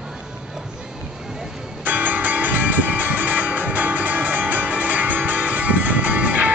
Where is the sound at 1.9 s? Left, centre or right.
Right.